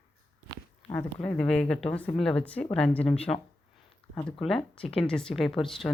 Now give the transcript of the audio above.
அதுக்குள்ளே இது வேகட்டும். சிம்மில் வச்சு ஒரு 5 நிமிஷம். அதுக்குள்ளே சிக்கன் 65 பொரிச்சிட்டு.